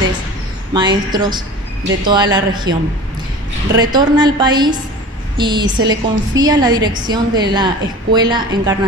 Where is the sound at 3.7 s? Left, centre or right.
Centre.